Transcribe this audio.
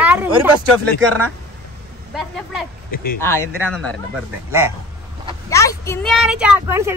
ഒരു ബസ് സ്റ്റോപ്പിലേക്ക് കയറണ. ആ എന്തിനാണെന്ന് അറിയില്ല, വെറുതെ അല്ലേ? ഇന്ന് ഞാൻ ചാക്കോൻ.